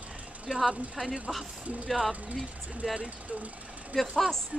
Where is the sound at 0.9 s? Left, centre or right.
Centre.